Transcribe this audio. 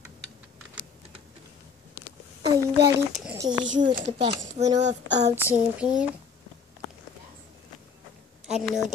Are you ready to see who is the best winner of all champions? I know.